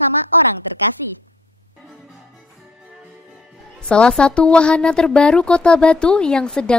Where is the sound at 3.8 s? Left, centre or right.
Left.